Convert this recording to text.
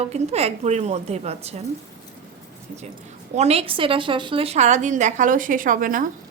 কিন্তু 1 ভরির মধ্যেই পাচ্ছেন। অনেক সেট আসে, আসলে সারাদিন দেখালেও শেষ হবে না।